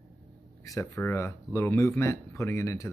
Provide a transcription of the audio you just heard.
Except for a little movement, putting it into